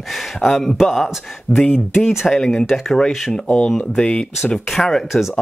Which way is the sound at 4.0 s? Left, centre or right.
Left.